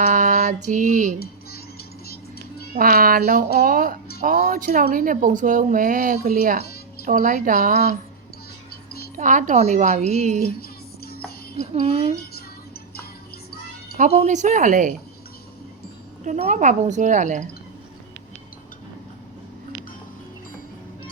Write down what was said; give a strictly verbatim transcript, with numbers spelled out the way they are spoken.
ကြီးဝါလုံးအော်အော်ခြေထောက်လေးနဲ့ပုံဆွဲဦးမယ်ကလေးကတော်လိုက်တာတအားတော်နေပါပြီ။အင်းဘာပုံနေဆွဲရလဲကျွန်တော်ကဘာပုံဆွဲရလဲ။